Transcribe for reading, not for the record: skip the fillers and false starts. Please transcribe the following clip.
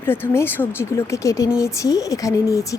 প্রথমে সবজিগুলোকে কেটে নিয়েছি। এখানে নিয়েছি।